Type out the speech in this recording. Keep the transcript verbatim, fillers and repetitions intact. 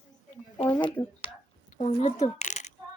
Oynadım. Oynadım.